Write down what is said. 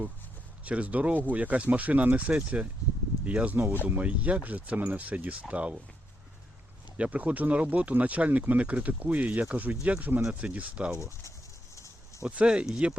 Через дорогу, якась машина несеться, і я знову думаю, як же це мене все дістало. Я приходжу на роботу, начальник мене критикує, і я кажу, як же мене це дістало. Оце є.